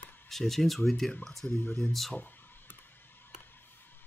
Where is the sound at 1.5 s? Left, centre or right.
Left.